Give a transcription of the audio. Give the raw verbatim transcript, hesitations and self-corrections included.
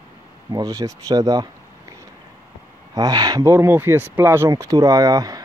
Może się sprzeda. Bournemouth jest plażą, która